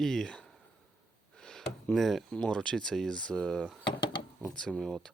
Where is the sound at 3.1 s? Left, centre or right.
Left.